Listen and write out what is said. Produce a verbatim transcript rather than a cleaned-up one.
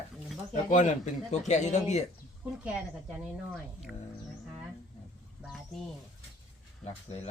แล้วก็นั่นเป็นตัวแคะอยู่ทั้งพี่ คุณแค่น่ะก็จะน้อยๆนะคะ บาทนี่ รักเลย.